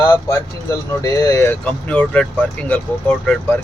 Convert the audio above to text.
Parking ಅಲ್ಲಿ ನೋಡಿ, company outlet parking ಅಲ್ಲಿ, Coca outlet.